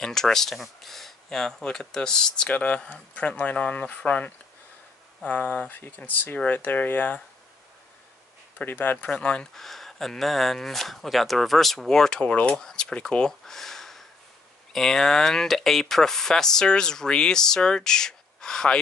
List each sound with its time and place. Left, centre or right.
0.0 s speech: centre
8.5 s speech: left